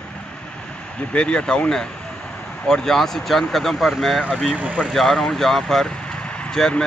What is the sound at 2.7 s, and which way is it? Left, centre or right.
Speech, centre.